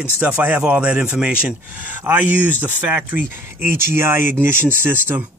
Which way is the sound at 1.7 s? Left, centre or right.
Right.